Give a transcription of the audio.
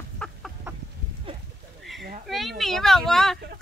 วิ่งหนีแบบว่า